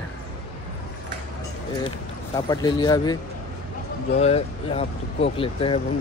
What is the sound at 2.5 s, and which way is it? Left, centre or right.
Speech, centre.